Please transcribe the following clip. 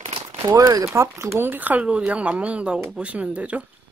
거의 이게 밥 두 공기 칼로리랑 맞먹는다고 보시면 되죠.